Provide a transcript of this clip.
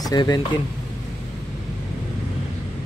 17.